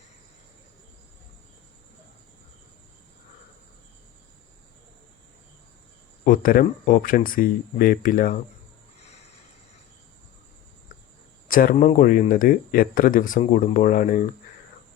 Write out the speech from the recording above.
ഉത്തരം option C വേപ്പില. ചർമ്മം കൊഴിയുന്നത് എത്ര ദിവസം കൂടുമ്പോഴാണ്?